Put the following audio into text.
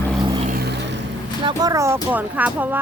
เราก็รอก่อนค่ะ เพราะว่า